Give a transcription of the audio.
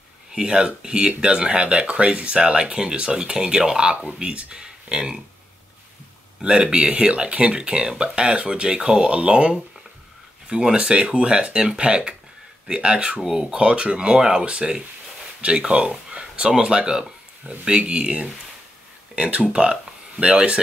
He doesn't have that crazy side like Kendrick, so he can't get on awkward beats and let it be a hit like Kendrick can. But as for J. Cole alone, if you want to say who has impact the actual culture more, I would say J. Cole. It's almost like a Biggie and Tupac. They always say